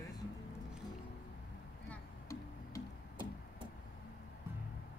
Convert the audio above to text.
No.